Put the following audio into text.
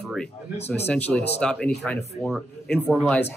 So essentially to stop any kind of informalized